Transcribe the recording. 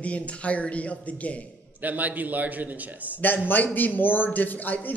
The entirety of the game. That might be larger than chess. That might be more difficult.